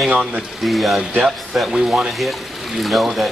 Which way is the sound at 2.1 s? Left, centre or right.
Centre.